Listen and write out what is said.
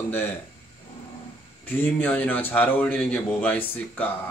건데 비빔면이랑 잘 어울리는 게 뭐가 있을까?